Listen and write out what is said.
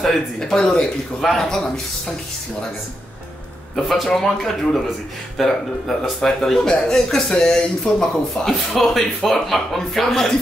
Stare zitto. E poi lo replico. Vai. Madonna, mi sono stanchissimo, ragazzi. Lo facciamo anche a Giulio così. Per la stretta di. Vabbè, questo è in forma con fare. In forma con In forma.